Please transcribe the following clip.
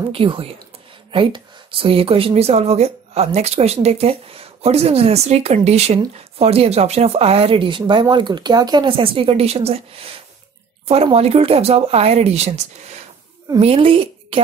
क्यों हुई है, राइट। सो ये क्वेश्चन भी सॉल्व हो गया। अब नेक्स्ट क्वेश्चन देखते हैं। What is the necessary condition for the absorption of IR radiation by molecule? क्या क्या नेसेसरी कंडीशंस हैं for a molecule to absorb IR radiations? Mainly क्या